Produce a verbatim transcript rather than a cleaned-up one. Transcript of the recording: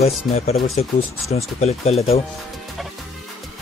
बस मैं फटाफट से कुछ स्टोन्स को कलेक्ट कर लेता हूँ।